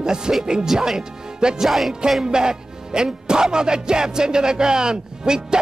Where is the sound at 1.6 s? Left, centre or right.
Centre.